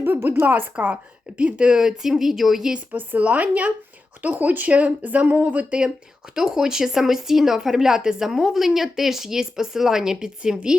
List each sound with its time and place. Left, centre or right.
0.0 s a woman's voice: right
1.4 s speech: centre
2.7 s speech: right
6.3 s speech: centre